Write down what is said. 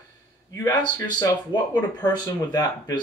You ask yourself, what would a person with that business